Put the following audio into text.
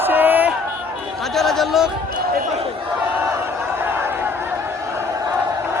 হাজার হাজার লোক এই পাশে।